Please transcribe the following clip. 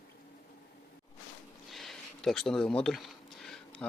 Так, встановив модуль.